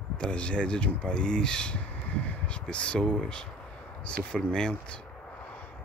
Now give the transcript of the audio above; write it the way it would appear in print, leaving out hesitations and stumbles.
Tragédia de um país, as pessoas, sofrimento.